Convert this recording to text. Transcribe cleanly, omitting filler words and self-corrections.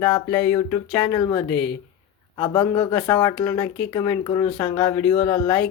आपल्या यूट्यूब चॅनलमध्ये. अभंग कसा वाटला नक्की कमेंट करून सांगा. व्हिडिओला लाईक.